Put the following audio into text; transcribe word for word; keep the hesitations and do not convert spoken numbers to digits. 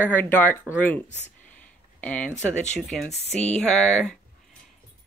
Her dark roots, and so that you can see her.